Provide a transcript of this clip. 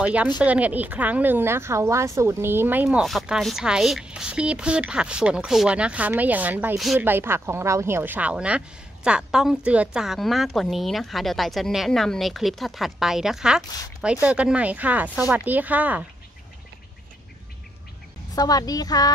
ย้ำเตือนกันอีกครั้งหนึ่งนะคะว่าสูตรนี้ไม่เหมาะกับการใช้ที่พืชผักสวนครัวนะคะ ไม่อย่างนั้นใบพืชใบผักของเราเหี่ยวเฉานะ จะต้องเจือจางมากกว่านี้นะคะ เดี๋ยวต่ายจะแนะนำในคลิปถัดๆไปนะคะ ไว้เจอกันใหม่ค่ะ สวัสดีค่ะ สวัสดีค่ะ